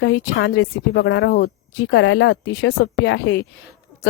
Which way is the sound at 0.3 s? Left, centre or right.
Left.